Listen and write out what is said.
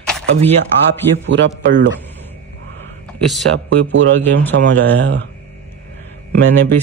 अब ये आप ये पूरा पढ़ लो, इससे आपको ये पूरा गेम समझ आएगा। मैंने भी।